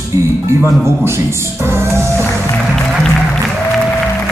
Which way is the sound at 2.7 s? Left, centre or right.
Centre.